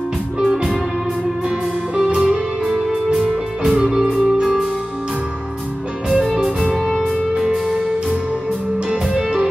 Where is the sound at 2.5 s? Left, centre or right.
Centre.